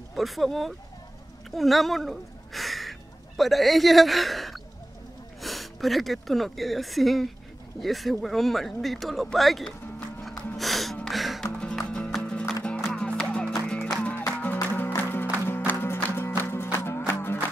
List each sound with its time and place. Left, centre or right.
0.1 s speech: centre
10.2 s music: centre
12.1 s music: centre
14.4 s music: left